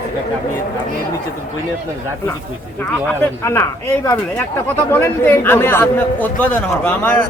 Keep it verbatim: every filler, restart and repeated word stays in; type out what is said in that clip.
কাকা, আমি আমি এর নিচে তো কই না, আপনার যা খুশি কইছি যদি হয় আপনি- না, এইভাবে না, একটা কথা বলেন যে এই আমি আপনার উদ্বোধন করবো আমার।